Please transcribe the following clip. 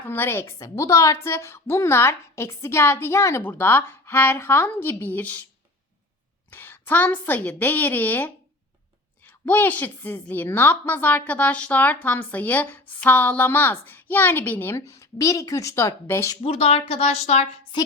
Çarpımları eksi. Bu da artı. Bunlar eksi geldi. Yani burada herhangi bir tam sayı değeri bu eşitsizliği ne yapmaz arkadaşlar? Tam sayı sağlamaz. Yani benim 1, 2, 3, 4, 5 burada arkadaşlar.